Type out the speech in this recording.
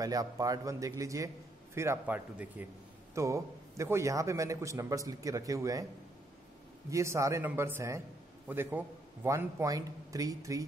पहले आप पार्ट 1 देख लीजिए, फिर आप पार्ट 2 देखिए। तो देखो यहाँ पे मैंने कुछ नंबर्स लिख के रखे हुए हैं, ये सारे नंबर्स हैं। वो देखो 1.33।